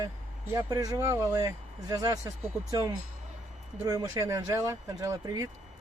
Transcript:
Я переживав, але зв'язався з покупцем другої машини Анжела. Анжела, привіт.